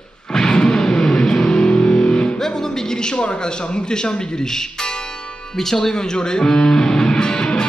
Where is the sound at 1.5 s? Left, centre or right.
Left.